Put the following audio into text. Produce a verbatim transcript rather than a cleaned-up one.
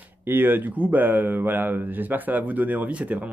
Et euh, du coup, bah, euh, voilà, j'espère que ça va vous donner envie. C'était vraiment